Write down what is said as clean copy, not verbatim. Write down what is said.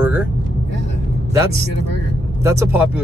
Burger. Yeah. That's Get a burger. That's a popular.